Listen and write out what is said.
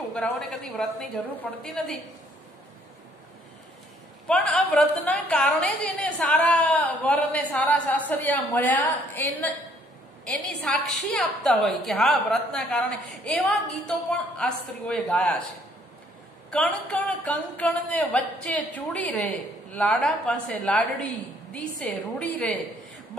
છોકરાઓને કદી વ્રતની જરૂર પડતી નથી, પણ આ વ્રતના કારણે જ એને સારા વર અને સારા સાસરિયા મળ્યા, એની સાક્ષી આપતા હોય કે હા, વ્રતના કારણે, એવા ગીતો પણ આ સ્ત્રીઓએ ગાયા છે. કણકણ કંકણને વચ્ચે ચૂડી રે, લાડા પાસે લાડડી દિશે રૂડી રે.